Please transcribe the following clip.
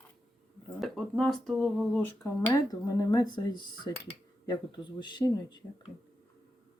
1 столова ложка меду. У мене мед як ото з вощиною, чи як він?